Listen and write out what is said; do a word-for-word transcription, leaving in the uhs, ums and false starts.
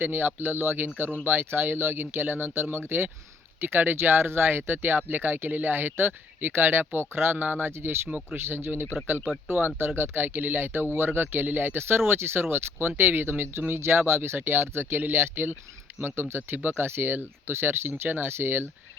त्यांनी आपलं log in करून पाहायचं आहे. लॉग इन केल्यानंतर मग ते तिकडे जे अर्ज आहेत ते आपले काय केलेले आहेत, इकाड्या पोखरा नानाजी देशमुख कृषी संजीवनी प्रकल्प टू अंतर्गत काय केलेले आहेत, वर्ग केलेले आहेत. सर्वची सर्वच कोणतेही तुम्ही तुम्ही ज्या बाबीसाठी अर्ज केलेले असतील, मग तुमचं ठिबक असेल, तुषार सिंचन असेल.